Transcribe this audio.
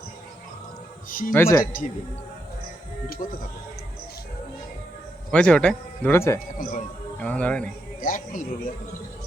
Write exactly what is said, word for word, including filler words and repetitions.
হয়েছে? শিং মাছের ঢিবি। একটু করতে থাকো। হয়েছে, ওটা ধরেছে? এখন ধরেনি। এখন ধরেনি। এখন ধরবে, এখন।